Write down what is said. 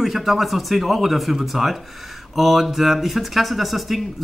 Ich habe damals noch 10 Euro dafür bezahlt. Und ich finde es klasse, dass das Ding